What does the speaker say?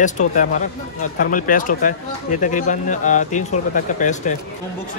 Paste होता है हमारा, थर्मल पेस्ट होता है, ये तकरीबन 300 रुपये तक का पेस्ट है।